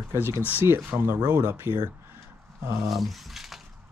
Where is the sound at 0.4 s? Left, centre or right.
Right.